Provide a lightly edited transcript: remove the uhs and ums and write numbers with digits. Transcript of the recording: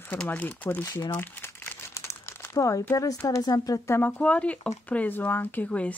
Forma di cuoricino. Poi, per restare sempre a tema cuori, ho preso anche questi.